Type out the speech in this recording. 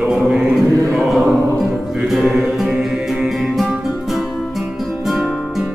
Doni.